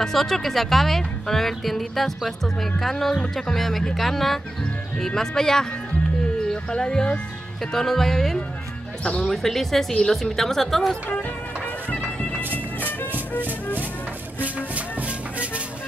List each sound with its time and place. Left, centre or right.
0.0 s a woman's voice: centre
11.1 s music: left
14.4 s music: right